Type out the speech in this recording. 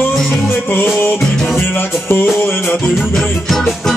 Push and they pull, make me feel like a fool, and I do, babe.